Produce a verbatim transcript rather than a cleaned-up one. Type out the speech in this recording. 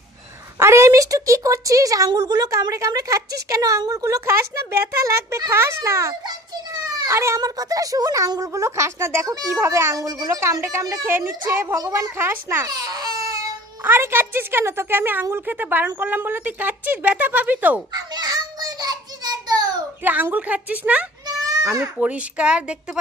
আরে মিষ্টু কি করছিস? আঙ্গুলগুলো কামড়ে কামড়ে খাচ্ছিস কেন? আঙ্গুলগুলো খাস না, ব্যথা লাগবে, খাস না। আরে আমার কথা শোন, আঙ্গুলগুলো খাস না। দেখো কিভাবে আঙ্গুলগুলো কামড়ে কামড়ে খেয়ে নিচ্ছে, ভগবান খাস না। আরে খাচ্ছিস কেন? তোকে আমি আঙ্গুল খেতে বারণ করলাম বলে তুই খাচ্ছিস, ব্যথা পাবি তো। আমি আঙ্গুল খাচ্ছি না তো। তুই আঙ্গুল খাচ্ছিস না? আমি পরিষ্কার দেখতে।